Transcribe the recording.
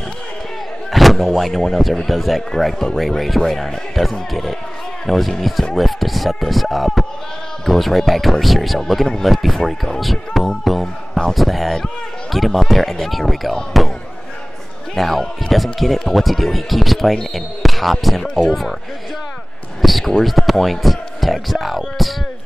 I don't know why no one else ever does that correct, but Ray Ray's right on it. Doesn't get it. Knows he needs to lift to set this up. Goes right back towards Ceriso. Look at him lift before he goes. Boom, boom, bounce the head. Get him up there, and then here we go. Boom. Now, he doesn't get it, but what's he do? He keeps fighting and pops him over. Scores the points, techs out.